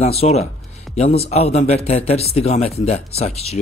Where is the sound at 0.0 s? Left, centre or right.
Left.